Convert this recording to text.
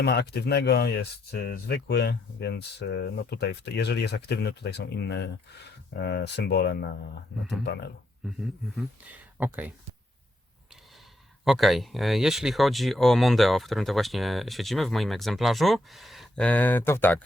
Ma aktywnego, jest zwykły, więc no tutaj, jeżeli jest aktywny, tutaj są inne symbole na tym panelu. Okej. Jeśli chodzi o Mondeo, w którym to właśnie siedzimy, w moim egzemplarzu, to tak.